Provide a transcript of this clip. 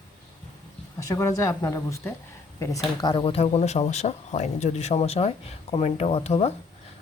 আশা করা যায় আপনারা বুঝতে পেরেছেন, কারো কোথাও কোনো সমস্যা হয়নি। যদি সমস্যা হয় কমেন্টে অথবা